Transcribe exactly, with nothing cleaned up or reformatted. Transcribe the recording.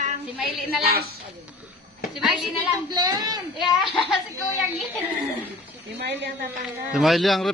Si Miley na lang. Si Miley na lang. Glenn! Yeah, si Kuya Glenn. Si Miley ang tatanggap. Si Miley ang.